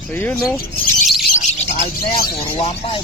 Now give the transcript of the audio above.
Ayun, oh. Sa Alps na yan, puro 1.5.